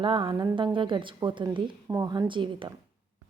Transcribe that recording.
ఆనందంగా గడిచిపోతుంది మోహన్ జీవితం.